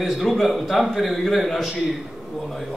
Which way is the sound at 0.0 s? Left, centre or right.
Centre.